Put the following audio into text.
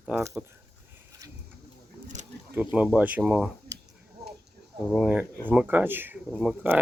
Так от. Тут ми бачимо вмикач, вмикаємо.